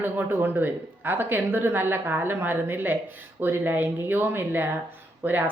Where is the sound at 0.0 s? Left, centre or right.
Right.